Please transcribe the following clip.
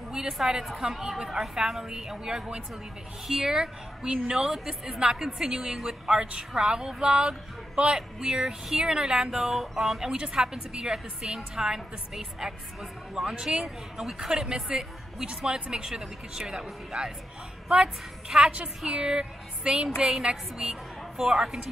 We decided to come eat with our family and we are going to leave it here. We know that this is not continuing with our travel vlog, but we're here in Orlando and we just happened to be here at the same time the SpaceX was launching and we couldn't miss it. We just wanted to make sure that we could share that with you guys. But catch us here same day next week for our continued.